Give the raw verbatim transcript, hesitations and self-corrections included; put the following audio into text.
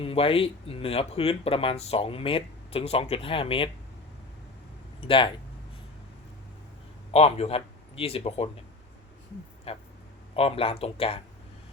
ไว้เหนือพื้นประมาณ สอง เมตร ถึง สองจุดห้า เมตร ได้ อ้อมอยู่ครับ ยี่สิบกว่าคนเนี่ย ครับ อ้อมลานตรงกลาง